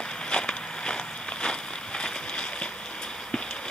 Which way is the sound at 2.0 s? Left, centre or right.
Left.